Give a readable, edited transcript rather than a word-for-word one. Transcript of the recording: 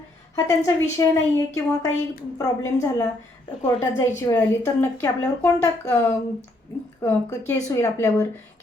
हा त्यांचा विषय नाही आहे. किंवा काही प्रॉब्लेम झाला, कोर्टात जायची वेळ आली, तर नक्की आपल्यावर कोणता केस होईल आपल्यावर.